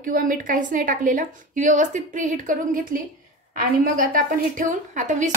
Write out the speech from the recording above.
किंवा मीठ काहीच नाही टाकलेलं. ही व्यवस्थित प्रीहीट करून घेतली आणि मग आता आपण हे ठेवून आता 20.